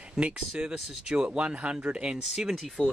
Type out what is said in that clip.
Next service is due at 174.